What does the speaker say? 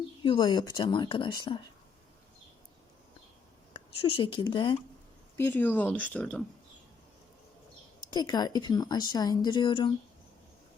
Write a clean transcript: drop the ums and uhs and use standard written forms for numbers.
Yuva yapacağım arkadaşlar. Şu şekilde bir yuva oluşturdum. Tekrar ipimi aşağı indiriyorum.